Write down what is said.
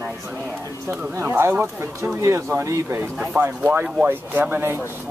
Nice man. I looked for 2 years on eBay to find wide white M&H.